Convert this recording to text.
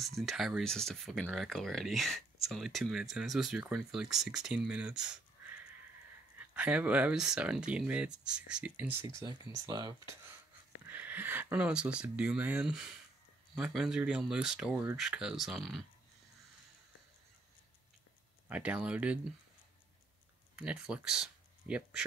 This entire video is just a fucking wreck already. It's only 2 minutes and I'm supposed to be recording for like 16 minutes. I have 17 minutes and 60 and 6 seconds left. I don't know what I'm supposed to do, man. My phone's already on low storage because I downloaded Netflix. Yep, sure.